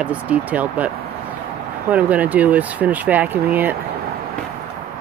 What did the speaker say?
This detailed, but what I'm going to do is finish vacuuming it.